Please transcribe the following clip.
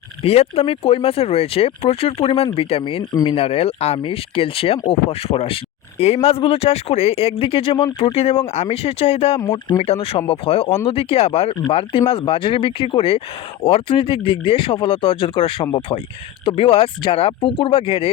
ভিয়েতনামি কই মাছের রয়েছে প্রচুর পরিমাণ ভিটামিন, মিনারেল, আমিষ, ক্যালসিয়াম ও ফসফরাস। এই মাছগুলো চাষ করে একদিকে যেমন প্রোটিন এবং আমিষের চাহিদা মেটানো সম্ভব হয়, অন্যদিকে আবার বাড়তি মাছ বাজারে বিক্রি করে অর্থনৈতিক দিক দিয়ে সফলতা অর্জন করা সম্ভব হয়। তো ভিউয়ার্স, যারা পুকুর বা ঘেরে